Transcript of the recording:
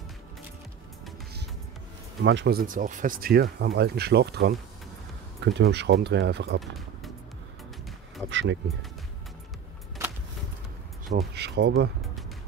Manchmal sind sie auch fest hier am alten Schlauch dran. Könnt ihr mit dem Schraubendreher einfach abschnicken. So, Schraube.